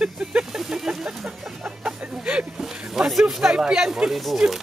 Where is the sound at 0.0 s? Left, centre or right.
Right.